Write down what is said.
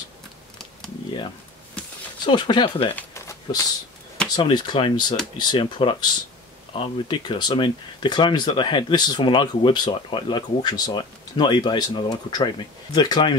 Yeah. So watch out for that, because some of these claims that you see on products are ridiculous. I mean, the claims that they had, this is from a local website, right, local auction site, not eBay, it's another one called TradeMe. The claims